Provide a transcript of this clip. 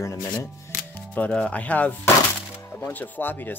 In a minute, but I have a bunch of floppy disks.